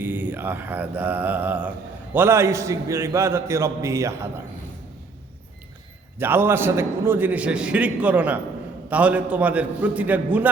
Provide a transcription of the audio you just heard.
আহাদা ওয়ালা ইউশরিক বিইবাদাতি রাব্বিহি আহাদা। যে আল্লাহর সাথে কোনো জিনিসের শিরিক করো না, তাহলে তোমাদের প্রতিটা গুনাহ।